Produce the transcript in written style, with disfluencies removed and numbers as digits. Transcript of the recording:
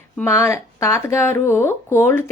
మా తాతగారు కోళ్ళు.